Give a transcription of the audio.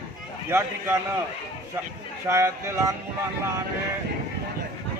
या ठिकाणं शाळेतले लहान मुलांना आम्ही.